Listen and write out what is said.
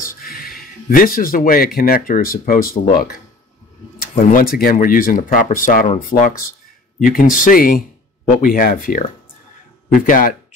This is the way a connector is supposed to look. When once again we're using the proper solder and flux, you can see what we have here. We've got